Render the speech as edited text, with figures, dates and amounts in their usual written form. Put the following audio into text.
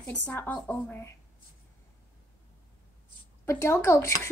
It's not all over. But don't go.